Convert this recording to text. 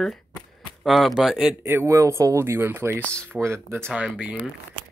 But it will hold you in place for the time being.